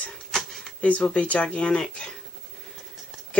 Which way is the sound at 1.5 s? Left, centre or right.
Centre.